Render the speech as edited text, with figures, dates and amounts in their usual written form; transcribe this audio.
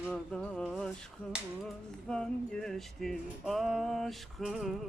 Arkadaş kızdan geçtim aşkı.